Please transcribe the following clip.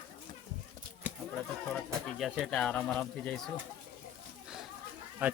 આપણે તો થોડા થાકી ગયા છે એટલે આરામ આરામથી જઈશું.